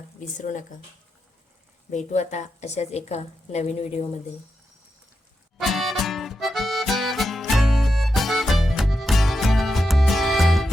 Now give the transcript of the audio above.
विसरू नका. भेटू आता अशाच एका नवीन व्हिडिओमध्ये.